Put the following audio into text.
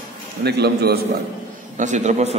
અને એક લંબચોરસ ભાગના ક્ષેત્રફળ.